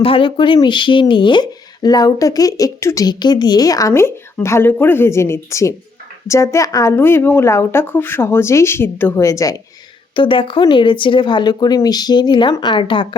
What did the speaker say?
ভালো করে মিশিয়ে নিয়ে লাউটাকে একটু ঢেকে দিয়েই আমি ভালো করে ভেজে নিচ্ছি, যাতে আলু এবং লাউটা খুব সহজেই সিদ্ধ হয়ে যায়। তো দেখো নেড়েচেড়ে ভালো করে মিশিয়ে নিলাম আর ঢাকা।